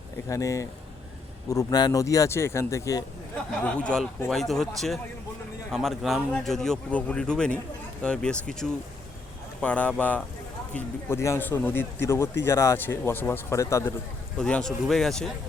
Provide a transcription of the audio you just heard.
এখানে রূপনারায়ণ নদী আছে, এখান থেকে বহু জল প্রবাহিত হচ্ছে। আমার গ্রাম যদিও পুরোপুরি ডুবেনি, তবে বেশ কিছু পাড়া বা অধিকাংশ নদীর তীরবর্তী যারা আছে বসবাস করে তাদের অধিকাংশ ডুবে গেছে।